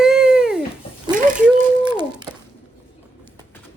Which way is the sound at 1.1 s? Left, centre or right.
Right.